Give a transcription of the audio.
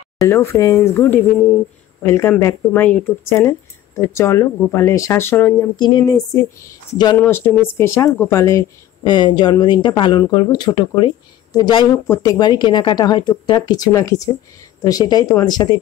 Hello friends, good evening, welcome back to my YouTube channel. তো চলো গোপালের সাজ সরঞ্জাম কিনে নিয়ে এসেছি। জন্মাষ্টমী স্পেশাল গোপালের জন্মদিনটা পালন করব ছোট করে। তো যাই হোক, প্রত্যেকবারই কেনাকাটা হয় টুকটাক কিছু না কিছু, তো সেটাই তোমাদের সাথে।